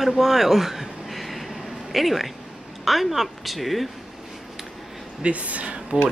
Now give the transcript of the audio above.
A while. Anyway, I'm up to this board.